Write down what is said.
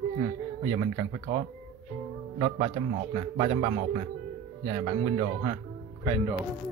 Bây giờ mình cần phải có DOS 3.1 nè, 3.31 nè, và bản Windows ha, Windows.